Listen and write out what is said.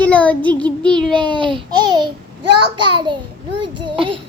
வச்சு கிட்டிடுவேன். ஏய் ஜோக்காடு லூசு.